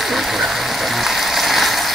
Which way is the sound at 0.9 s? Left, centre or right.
Centre.